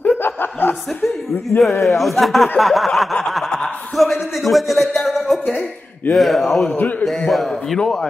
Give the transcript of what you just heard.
You were sipping? Yeah, I was drinking. Cause I'm like, this nigga went there like that. Like, okay. Yeah, I was drinking, but you know,